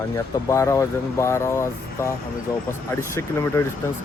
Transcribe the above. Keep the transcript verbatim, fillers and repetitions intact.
आणि आता बारा वाजले, बारा वाजता आम्ही जवळपास अडीचशे किलोमीटर डिस्टन्स.